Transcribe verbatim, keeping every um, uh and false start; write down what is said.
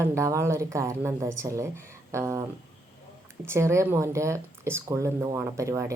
ഉണ്ടാവാനുള്ളൊരു കാരണം എന്താ വെച്ചാൽ, ചെറിയ മോന്റെ സ്കൂളിൽ ഇന്ന് ഓണപ്പരിപാടി.